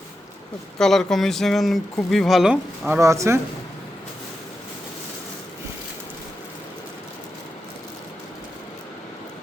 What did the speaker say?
Colour combination খুবই ভালো। আরও আছে।